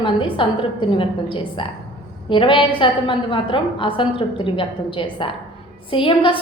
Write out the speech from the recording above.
మంది సంతృప్తిని వ్యక్తం చేశారు. 25% మంది మాత్రం అసంతృప్తిని వ్యక్తం చేశారు. సీఎంగా.